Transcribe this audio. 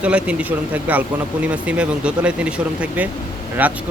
তলায় তিনটি শোরুম থাকবে আলপনা, পূর্ণিমা, সিমা এবং দোতলায় তিনটি শোরুম থাকবে।